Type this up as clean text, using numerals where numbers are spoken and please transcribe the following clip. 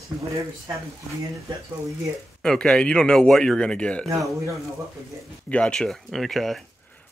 And whatever's happens to be in it, that's what we get. Okay, and you don't know what you're going to get. No, we don't know what we're getting. Gotcha. Okay.